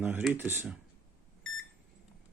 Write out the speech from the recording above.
Нагрітися.